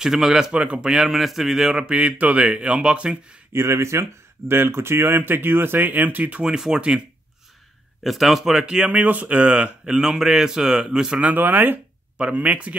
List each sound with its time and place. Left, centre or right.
0.0 s speech: centre
1.8 s speech: right
3.5 s speech: right
8.0 s speech: centre
8.6 s speech: centre
8.9 s speech: right
9.9 s speech: centre
11.3 s speech: right
12.2 s speech: right